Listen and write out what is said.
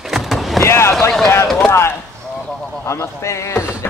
Yeah, I like that a lot. I'm a fan.